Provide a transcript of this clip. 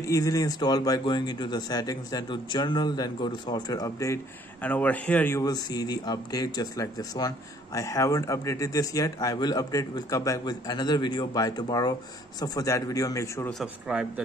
Easily installed by going into the settings, then to general, then go to software update, and over here you will see the update just like this one. I haven't updated this yet. I will update, will come back with another video by tomorrow. So for that video, make sure to subscribe the